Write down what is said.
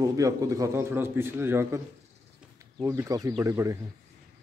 वो भी आपको दिखाता हूँ थोड़ा पीछे से जाकर, वो भी काफ़ी बड़े बड़े हैं।